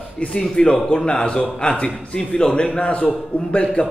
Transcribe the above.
E si infilò col naso, anzi si infilò nel naso un bel cappello.